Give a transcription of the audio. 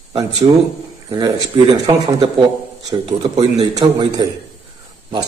An chu enge experience hrang hrang te pawh sawi tur te pawhin nei theuh mai thei.